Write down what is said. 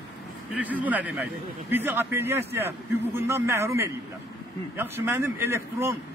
Bilirsiniz bu nə deməkdir? Bizi apellyasiya hüququndan məhrum eləyiblər. Yaxşı, mənim elektron